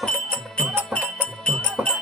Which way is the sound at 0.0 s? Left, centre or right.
Centre.